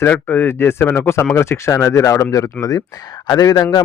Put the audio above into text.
Select చేస్తే మనకు సమగ్ర శిక్ష అనేది రావడం జరుగుతున్నది. అదేవిధంగా.